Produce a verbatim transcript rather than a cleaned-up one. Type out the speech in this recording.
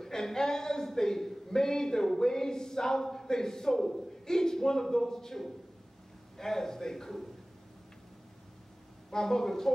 And as they made their way south, they sold each one of those children as they could. My mother told